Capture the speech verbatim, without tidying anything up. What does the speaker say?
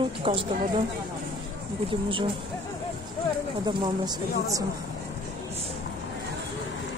Каждого, да? Будем уже по домам расходиться.